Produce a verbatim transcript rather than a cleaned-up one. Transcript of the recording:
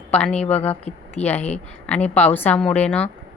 पाणी बघा किती आहे आणि पावसामुळे ना.